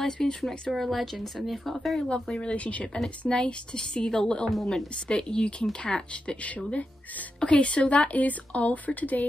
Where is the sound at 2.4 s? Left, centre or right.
Left.